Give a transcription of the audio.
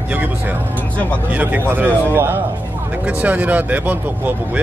여기 보세요. 이렇게 가늘어졌습니다. 근데 끝이 아니라 4번 더 구워보고요.